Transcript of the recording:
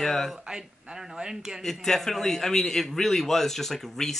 I don't know. I didn't get anything. It definitely, I mean, it really was just like